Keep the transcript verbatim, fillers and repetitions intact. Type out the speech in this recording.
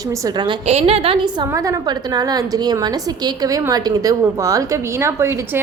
சொல்றாங்க. என்னதான் நீ சமாதானப்படுத்தினாலும் அஞ்சலி, என் மனசு கேட்கவே மாட்டேங்குது, உன் வாழ்க்கை வீணா போயிடுச்சே.